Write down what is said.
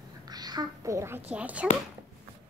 حطي like يا.